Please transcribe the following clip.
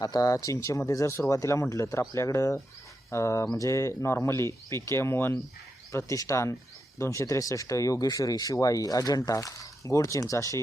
आता चिंचेमध्ये जर सुरुवातीला म्हटलं तर आपल्याकडं म्हणजे नॉर्मली PKM 1, प्रतिष्ठान 263, योगेश्वरी, शिवाई, अजंठा, गोड चिंच अशी.